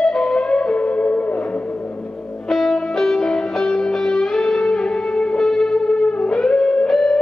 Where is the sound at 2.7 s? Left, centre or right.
Centre.